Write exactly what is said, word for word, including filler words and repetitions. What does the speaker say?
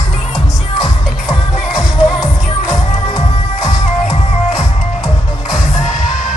Need you to come and rescue me.